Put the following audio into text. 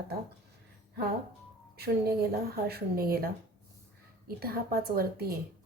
आता हा शून्य गेला, हा शून्य गेला, इथं हा 5 वरती आहे.